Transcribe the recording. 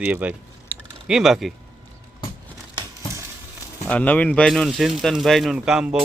દઈએ ભાઈ. કી બાકી આ નવીનભાઈનું ને ચિંતનભાઈનું કામ બહુ.